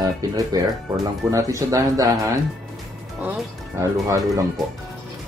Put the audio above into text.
Pinrepare. Pour lang po natin siya dahan-dahan. Halo-halo lang po.